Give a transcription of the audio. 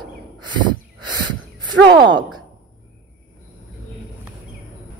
F, F, frog.